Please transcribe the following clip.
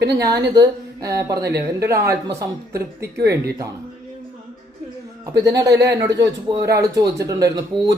പിന്നെ ഞാനിത് പറഞ്ഞില്ലേ, എന്റെ ഒരു ആത്മസംതൃപ്തിക്ക് വേണ്ടിയിട്ടാണ്. അപ്പോൾ ഇതിനിടയിൽ എന്നോട് ഒരാൾ ചോദിച്ചിട്ടുണ്ടായിരുന്നു,